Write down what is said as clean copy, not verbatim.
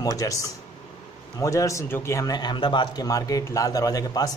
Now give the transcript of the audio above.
मोजर्स जो कि हमने अहमदाबाद के मार्केट लाल दरवाज़ा के पास।